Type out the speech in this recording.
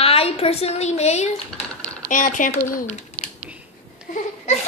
I personally made, and a trampoline.